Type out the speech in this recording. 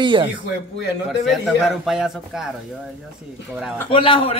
Hijo de puya, no te Por cierto, vería. Fuera un payaso caro, yo sí cobraba. Por las orejas.